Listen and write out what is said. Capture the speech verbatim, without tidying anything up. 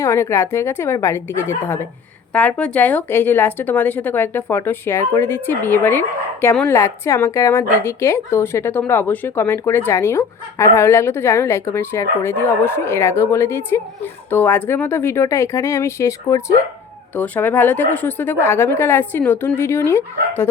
অনেক রাত হয়ে গেছে, এবার বাড়ির দিকে যেতে হবে। তারপর যাই হোক, এই যে লাস্টে তোমাদের সাথে কয়েকটা ফটো শেয়ার করে দিচ্ছি বিয়েবাড়ির, কেমন লাগছে আমাকে আর আমার দিদিকে, তো সেটা তোমরা অবশ্যই কমেন্ট করে জানিও। আর ভালো লাগলে তো জানো, like comment share করে দিও অবশ্যই, এর আগেও বলে দিয়েছি। তো আজকের মতো ভিডিওটা এখানেই আমি শেষ করছি। তো সবাই ভালো থেকো, সুস্থ থেকো। আগামীকাল আসছি নতুন ভিডিও নিয়ে। তত।